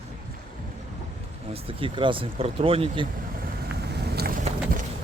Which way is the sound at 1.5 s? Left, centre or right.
Right.